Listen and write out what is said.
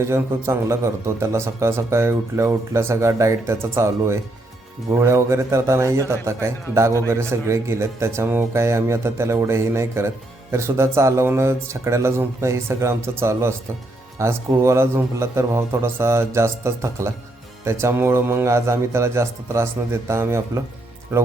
नियोजन खूप चांगलं करतो. त्याला सकाळ सकाळी उठल्या उठल्या सगळा डाईट त्याचा चालू आहे. गोळ्या वगैरे तर आता नाही येत, आता काय डाग वगैरे सगळे गेलेत, त्याच्यामुळं काय आम्ही आता त्याला एवढं हे नाही करत. तरीसुद्धा चालवणं, छकड्याला झुंपणं हे सगळं आमचं चालू असतं. आज कुळवाला झुंपला तर भाऊ थोडासा जास्तच थकला, त्याच्यामुळं मग आज आम्ही त्याला जास्त त्रास न देता आम्ही आपलं.